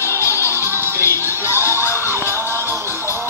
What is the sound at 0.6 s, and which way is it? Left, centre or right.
Music, right.